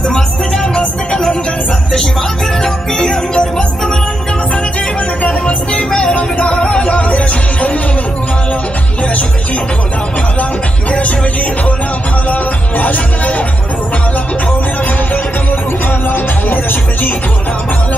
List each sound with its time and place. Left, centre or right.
0.1 s music: centre
2.6 s music: centre
6.1 s music: left
6.9 s music: left
10.9 s music: left
12.3 s music: left